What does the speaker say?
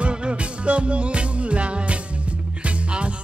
The moonlight. I